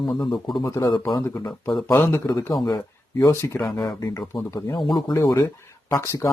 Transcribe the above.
வந்து அந்த குடும்பத்துல அதை பகிர்ந்துக்கிறதுக்கு அவங்க யோசிக்கிறாங்க அப்படின்றப்போ வந்து பாத்தீங்கன்னா உங்களுக்குள்ளே ஒரு டாக்ஸிக்கான.